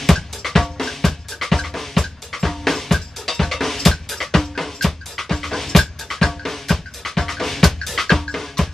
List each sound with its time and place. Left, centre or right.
0.0 s drum: centre